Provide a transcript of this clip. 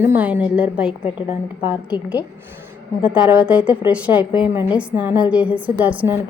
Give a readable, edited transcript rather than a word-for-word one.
మా ఆయన వెళ్ళారు బైక్ పెట్టడానికి పార్కింగ్కి. ఇంకా తర్వాత అయితే ఫ్రెష్ అయిపోయామండి. స్నానాలు చేసేసి దర్శనానికి.